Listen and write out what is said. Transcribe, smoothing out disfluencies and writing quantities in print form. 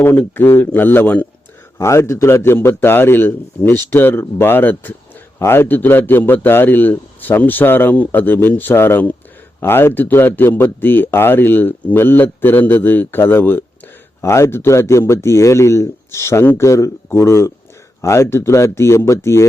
நல்லவனுக்கு நல்லவன். 1986இல் மிஸ்டர் பாரத். 1986இல் சம்சாரம் அது மின்சாரம். 1986இல் மெல்லத் திறந்தது கதவு. 1987இல் சங்கர் குரு. 1987.